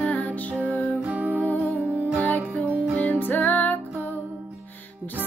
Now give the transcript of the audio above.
Natural, like the winter cold, just.